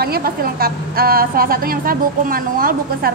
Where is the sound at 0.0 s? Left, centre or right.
Right.